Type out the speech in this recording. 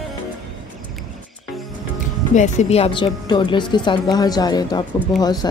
वैसे भी आप जब टॉडलर्स के साथ बाहर जा रहे हैं तो आपको बहुत सारे।